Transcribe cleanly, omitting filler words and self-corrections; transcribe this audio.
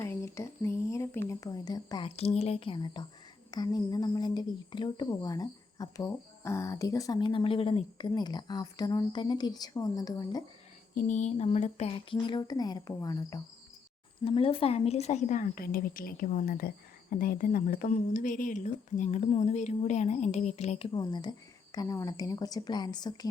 കഴിഞ്ഞിട്ട് നേരെ പിന്നെ പോയത് പാക്കിങ്ങിലേക്കാണ് കേട്ടോ. കാരണം ഇന്ന് നമ്മൾ എന്റെ വീട്ടിലോട്ട് പോവുകയാണ്. അപ്പോൾ അധിക സമയം നമ്മളിവിടെ നിൽക്കുന്നില്ല. ആഫ്റ്റർനൂൺ തന്നെ തിരിച്ചു പോകുന്നത് കൊണ്ട് ഇനി നമ്മൾ പാക്കിങ്ങിലോട്ട് നേരെ പോവുകയാണ് കേട്ടോ. നമ്മൾ ഫാമിലി സഹിതമാണ് കേട്ടോ എന്റെ വീട്ടിലേക്ക് പോകുന്നത്. അതായത് നമ്മളിപ്പോൾ 3 പേരേ ഉള്ളൂ. അപ്പം ഞങ്ങൾ 3 പേരും കൂടെയാണ് എന്റെ വീട്ടിലേക്ക് പോകുന്നത്. കാരണം ഓണത്തിന് കുറച്ച് പ്ലാൻസൊക്കെ.